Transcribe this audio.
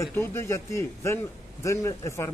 Αιτούνται γιατί δεν εφαρμόζονται.